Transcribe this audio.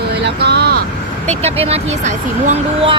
ย แล้วก็ติดกับ MRT สายสีม่วงด้ว